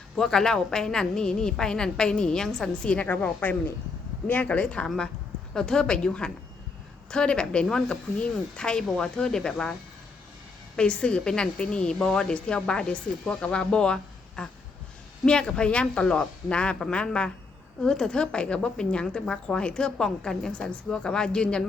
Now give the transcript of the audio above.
ผัวก็เล่าไปนั่นนี่นี่ไปนั่นไปนี่หยังซั้นซี้นะ ก็เว้าไปบัดนี้ เมียก็เลยถามว่า แล้วเธอไปอยู่หั้น เธอได้แบบได้นอนกับผู้หญิงไทยบ่ เธอได้แบบว่า ไปซื้อไปนั่นไปนี่บ่ ได้เที่ยวบาร์ได้ซื้อ ผัวก็ว่าบ่ อ่ะ เมียก็พยายามตลอดนะ ประมาณว่า เออ แต่เธอไปก็บ่เป็นหยัง แต่ว่าขอให้เธอป้องกันจั่งซั้น ผัวก็ว่ายืนยัน